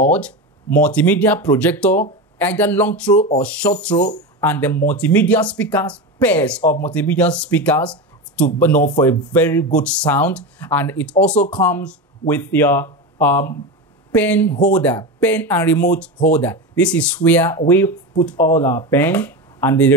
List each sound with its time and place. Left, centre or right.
0.1 s speech: centre